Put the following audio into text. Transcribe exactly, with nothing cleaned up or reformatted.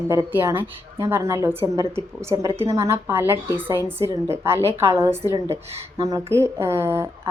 ചെമ്പരത്തിയാണ്. ഞാൻ പറഞ്ഞല്ലോ, ചെമ്പരത്തി ചെമ്പരത്തി എന്ന് പറഞ്ഞാൽ പല ഡിസൈൻസിലുണ്ട്, പല കളേഴ്സിലുണ്ട്. നമ്മൾക്ക്.